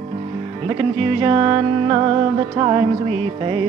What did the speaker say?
The confusion of the times we face.